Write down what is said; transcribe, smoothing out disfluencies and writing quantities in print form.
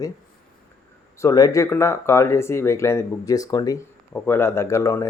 So late చేయకుండా call చేసి vehicle అనేది బుక్ చేసుకోండి. ఒకవేళ దగ్గరలోనే.